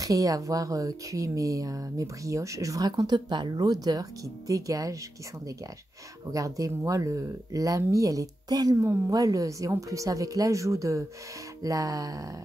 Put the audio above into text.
Après avoir cuit mes brioches, je vous raconte pas l'odeur qui s'en dégage. Regardez-moi, la mie, elle est tellement moelleuse et en plus avec l'ajout de la,